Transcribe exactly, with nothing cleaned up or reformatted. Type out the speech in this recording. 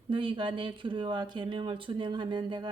너희가 내 규례와 계명을 준행하면 내가.